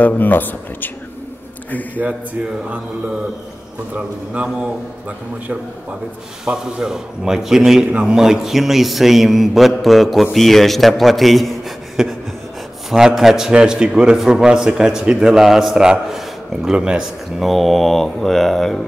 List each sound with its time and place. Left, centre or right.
0.0 s speech: left
3.9 s a man's voice: right
6.4 s a man's voice: centre
13.5 s speech: centre
17.4 s a man's voice: centre